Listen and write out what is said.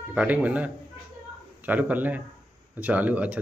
Recording में ना चालू कर लें। चालू, अच्छा।